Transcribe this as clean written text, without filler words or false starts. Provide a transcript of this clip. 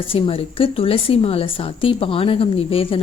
நரசிம்மருக்கு துளசி மாலை சாத்தி பானகம் நிவேதனம்.